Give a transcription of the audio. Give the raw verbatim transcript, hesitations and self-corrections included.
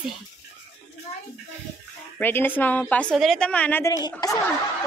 Ready na si Mama Paso. Dali tama na dali. Asa?